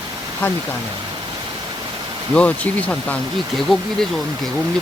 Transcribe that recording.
하니까네 요 지리산 땅, 이 계곡 이래 좋은 계곡.